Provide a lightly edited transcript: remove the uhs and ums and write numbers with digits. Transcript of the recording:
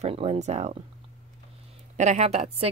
Different ones out. But I have that